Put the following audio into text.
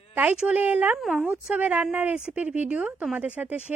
তাই চলে এলাম মহোৎসবের রান্নার রেসিপির ভিডিও তোমাদের সাথে।